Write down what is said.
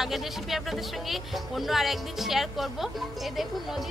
আগের রেসিপি আপনাদের সঙ্গে অন্য আর একদিন শেয়ার করব। এই দেখুন নদী।